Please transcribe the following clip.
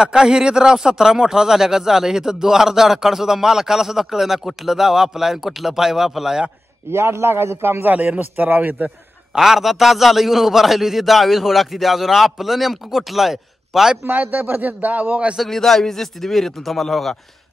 का हिरीत राव 17 मोठा झाल्या का झालं. हे तर द्वार दडकड सुद्धा मालकाला सुद्धा कळना कुठलं दाव आपला आणि कुठलं पाय आपला. या याड लागायचं काम झालं नुसतं राव. इथं अर्धा तास झालं येऊन उभं राहिली होती, दहावीच हो लागते ते अजून. आपलं नेमकं कुठलं आहे पाईप माहित आहे, पण ते दाव काय सगळी दहावीच दिसते ती विहिरीतून तुम्हाला हो का.